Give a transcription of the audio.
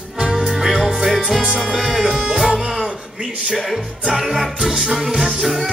Mais en fait on s'appelle Romain, Michel, t'as la touche manouche.